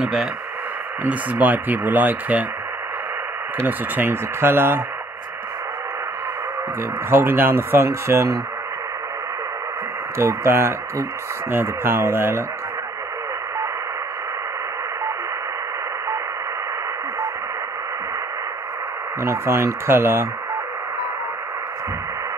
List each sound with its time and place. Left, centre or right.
0.0 s speech: centre
1.0 s speech: right
3.5 s speech: right
7.1 s speech: right
10.1 s speech: right
19.2 s speech: right